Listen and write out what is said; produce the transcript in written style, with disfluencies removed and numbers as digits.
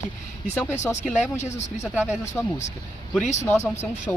E são pessoas que levam Jesus Cristo através da sua música. Por isso nós vamos ter um show.